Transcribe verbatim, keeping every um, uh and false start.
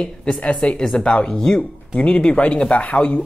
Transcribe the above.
This essay is about you. You need to be writing about how you